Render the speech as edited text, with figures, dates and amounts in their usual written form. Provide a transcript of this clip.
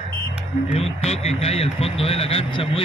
Es un toque que hay al fondo de la cancha muy.